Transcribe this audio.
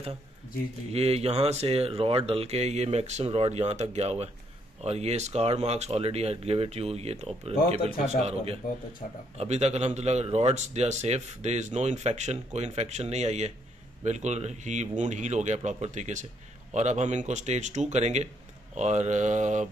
था। जी। ये यहाँ से रॉड डल के ये मैक्सिमम रॉड यहाँ तक गया हुआ है और ये scar marks already I give it you, ये तो बहुत अच्छा बिल्कुल स्कार हो गया। बहुत अच्छा डॉक्टर। अभी तक अल्हम्दुलिल्लाह rods they are safe, there is no infection, कोई इन्फेक्शन नहीं आई है, बिल्कुल ही वूंड हील हो गया प्रॉपर तरीके से। और अब हम इनको स्टेज 2 करेंगे और।